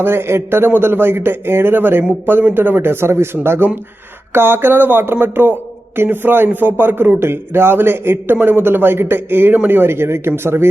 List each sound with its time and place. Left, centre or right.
0.0 s speech: right